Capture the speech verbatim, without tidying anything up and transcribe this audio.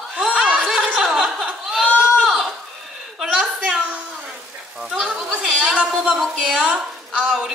어, 저기 계셔. 올라왔어요. 또 뽑으세요. 제가 뽑아볼게요. 아, 우리.